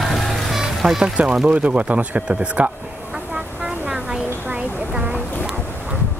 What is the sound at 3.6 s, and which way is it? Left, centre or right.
Vehicle, right.